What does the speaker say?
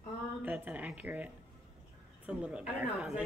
That's inaccurate. It's a little dark on this.